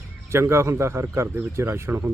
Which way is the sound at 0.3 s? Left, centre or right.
Right.